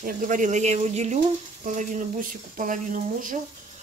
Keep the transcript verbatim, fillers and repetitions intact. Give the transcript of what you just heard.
Я говорила, я его делю, половину Бусику, половину мужу.